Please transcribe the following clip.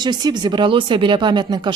Осіб зібралося біля пам'ятника.